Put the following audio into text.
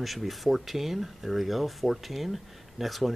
Should be 14. There we go, 14. Next one